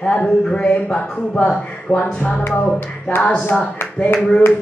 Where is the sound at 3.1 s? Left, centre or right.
Left.